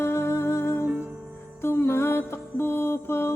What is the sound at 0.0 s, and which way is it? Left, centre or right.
Music, left.